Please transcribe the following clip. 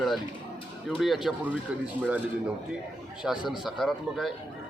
मिळाली तेवढी याच्यापूर्वी कधीच मिळालेली नव्हती. शासन सकारात्मक आहे.